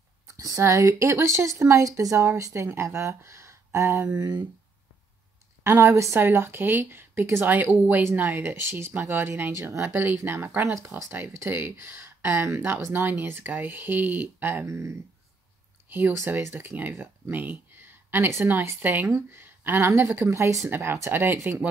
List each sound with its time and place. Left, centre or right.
0.3 s speech: right
5.6 s speech: right
15.9 s speech: right